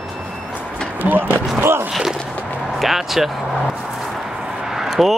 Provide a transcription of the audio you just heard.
Gotcha.